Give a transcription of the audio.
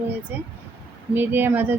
হয়েছে। মিডিয়াম আছে।